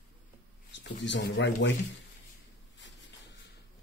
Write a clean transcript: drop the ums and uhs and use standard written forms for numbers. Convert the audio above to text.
Let's put these on the right way.